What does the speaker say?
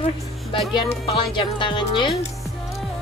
Bagian kepala jam tangannya.